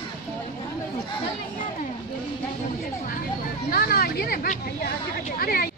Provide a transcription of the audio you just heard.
ना ना ये। अरे।